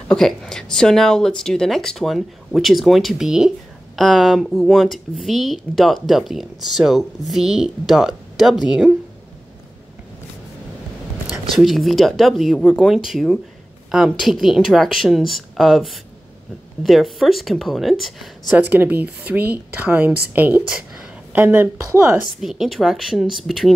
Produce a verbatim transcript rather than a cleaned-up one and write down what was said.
Okay, so now let's do the next one, which is going to be, um, we want V dot W. So V dot W. So we do V dot W, we're going to um, take the interactions of their first component. So that's gonna be three times eight, and then plus the interactions between